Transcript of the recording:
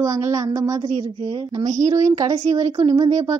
வாங்கல அந்த மாதிரி இருக்கு. நம்ம ஹீரோயின் கடைசி வரைக்கும் நிமிர்ந்தே.